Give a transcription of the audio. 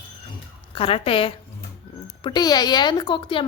Karate. ಪುಟ್ಟಿ, ಏನಕ್ಕೆ ಹೋಗ್ತೀಯ?